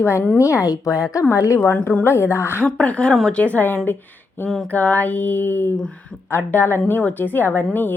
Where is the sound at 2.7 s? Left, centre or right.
Centre.